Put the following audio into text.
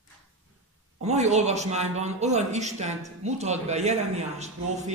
A mai olvasmányban olyan Istent mutat be Jeremiás próféta,